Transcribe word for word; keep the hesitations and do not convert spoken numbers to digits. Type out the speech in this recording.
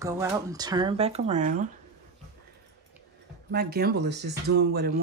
Go out and turn back around. My gimbal is just doing what it wants.